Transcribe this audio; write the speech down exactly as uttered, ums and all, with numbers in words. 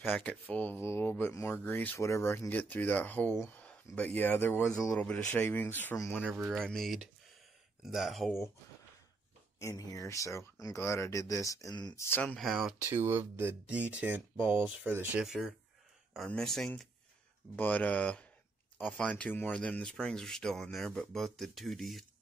Pack it full of a little bit more grease, whatever I can get through that hole. But yeah, there was a little bit of shavings from whenever I made that hole in here, so I'm glad I did this. And somehow two of the detent balls for the shifter are missing, but uh, I'll find two more of them. The springs are still in there, but both the two de